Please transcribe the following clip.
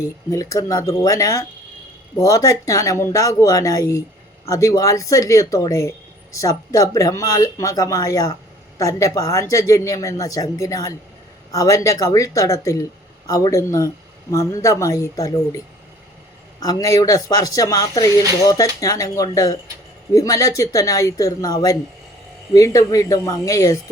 നിൽക്കുന്ന ധ്രുവന് ബോധജ്ഞാനമുണ്ടാകുവാനായി അതിവാത്സല്യത്തോടെ ശബ്ദബ്രഹ്മാത്മകമായ തന്റെ പാഞ്ചജന്യമെന്ന ശംഖിനാൽ അവന്റെ കവിൾത്തടത്തിൽ അവിടുന്ന് മന്ദമായി തലോടി. അങ്ങയുടെ സ്പർശമാത്രയിൽ ബോധജ്ഞാനം കൊണ്ട് വിമലചിത്തനായി തീർന്ന അവൻ വീണ്ടും വീണ്ടും അങ്ങയെ.